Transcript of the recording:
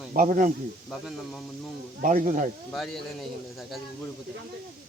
বাপের নাম কি? বাপের নাম মোহাম্মদ মঙ্গল। বাড়ি কোথায়? বাড়ি এখানে স্যার, গাজীপুর বুড়িপুতে।